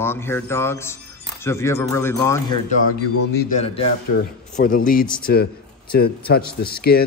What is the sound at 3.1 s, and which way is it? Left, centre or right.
Speech, left.